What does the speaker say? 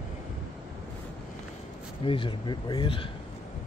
These are a bit weird.